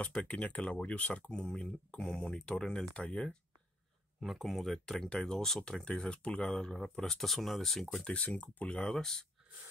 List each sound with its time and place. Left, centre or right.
0.1 s speech: centre
4.2 s speech: centre
8.1 s speech: left